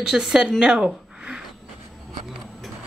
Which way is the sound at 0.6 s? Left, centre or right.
Centre.